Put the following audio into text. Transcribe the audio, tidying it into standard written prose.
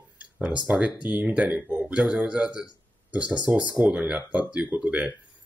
スパゲッティみたいにこう、ぐちゃぐちゃぐちゃとしたソースコードになったっていうことで、